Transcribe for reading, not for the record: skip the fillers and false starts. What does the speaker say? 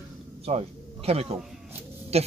So, chemical.